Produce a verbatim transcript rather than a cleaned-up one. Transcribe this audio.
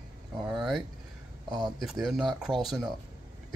All right, um, if they're not crossing up.